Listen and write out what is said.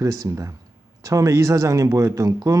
그랬습니다. 처음에 이사장님 보였던 꿈,